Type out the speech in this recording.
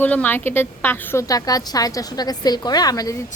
এগুলো মার্কেটে 500 টাকা, 450 টাকা সেল করে, আমরা দিচ্ছি।